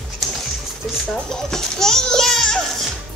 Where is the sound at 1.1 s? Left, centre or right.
Centre.